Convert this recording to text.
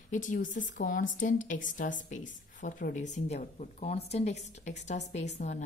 It uses constant extra space for producing the output. Constant extra space എന്ന് പറഞ്ഞാൽ